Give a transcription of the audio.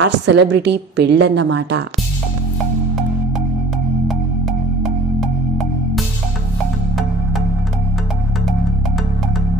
Celebrity పెళ్ళన్నమాట.